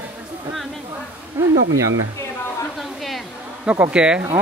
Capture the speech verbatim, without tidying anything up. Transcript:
นกอย่างนะ นกกองแก นกกอกแกอ๋อ